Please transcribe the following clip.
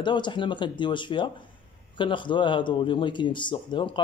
وحتى حنا ما كنديوهاش فيها، كناخذوها هادو اللي هما اللي كاينين في السوق دابا.